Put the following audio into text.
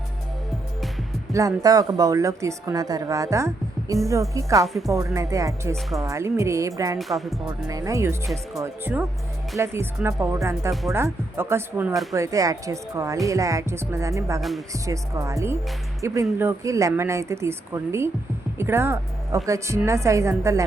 ఇలా అంతా ఒక బౌల్లోకి తీసుకున్న తర్వాత ఇందులోకి కాఫీ పౌడర్ని అయితే యాడ్ చేసుకోవాలి. మీరు ఏ బ్రాండ్ కాఫీ పౌడర్నైనా యూస్ చేసుకోవచ్చు. ఇలా తీసుకున్న పౌడర్ అంతా కూడా ఒక స్పూన్ వరకు అయితే యాడ్ చేసుకోవాలి. ఇలా యాడ్ చేసుకున్న దాన్ని బాగా మిక్స్ చేసుకోవాలి. ఇప్పుడు ఇందులోకి లెమన్ అయితే తీసుకోండి. ఇక్కడ ఒక చిన్న సైజ్ అంతా.